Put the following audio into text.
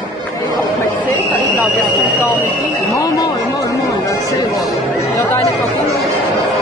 Ich glaube, jetzt kommt gar nicht rein. Mal, mal, mal, mal, das sehe ich. Ja, deine Kaputt.